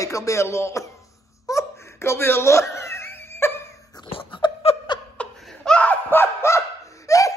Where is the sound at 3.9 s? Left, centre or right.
Left.